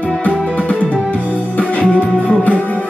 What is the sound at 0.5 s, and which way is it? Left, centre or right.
Music, left.